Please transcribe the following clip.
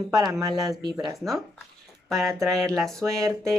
Para malas vibras, ¿no? Para traer la suerte.